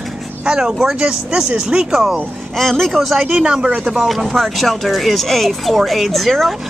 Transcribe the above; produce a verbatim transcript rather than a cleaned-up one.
Hello, gorgeous. This is Liko, and Liko's I D number at the Baldwin Park Shelter is A four eight zero.